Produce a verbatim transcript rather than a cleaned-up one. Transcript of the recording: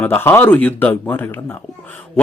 ಆರು ಯುದ್ಧ ವಿಮಾನಗಳನ್ನು.